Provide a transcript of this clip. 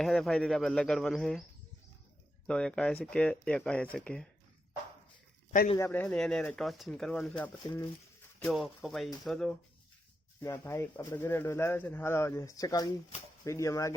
હે ફાઇનલી આપણે લગાડવાનું છે. તો એક આવે છે કે એક આવે છે કે ફાઇનલી આપણે હે ને એને ટોચિંગ કરવાનું છે આ પતંગનું. કેવો કપાઈ જોજો. ને આ ભાઈ આપણે ગરેડો લાવે છે ને, હાલો ચકાવી વિડીયોમાં આગળ.